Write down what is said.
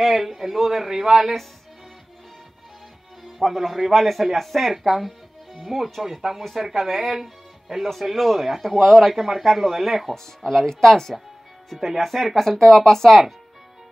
Él elude rivales. Cuando los rivales se le acercan mucho y están muy cerca de él, él los elude. A este jugador hay que marcarlo de lejos, a la distancia. Si te le acercas, él te va a pasar.